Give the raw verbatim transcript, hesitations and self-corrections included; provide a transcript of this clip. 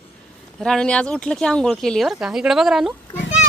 राणूने आज उठलं की आंघोळ केली बरं का. इकडे बघ रानू.